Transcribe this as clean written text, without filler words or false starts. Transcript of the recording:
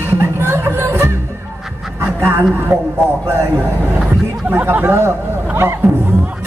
อาการบ่งบอกเลย พิษมันกำเริบบอก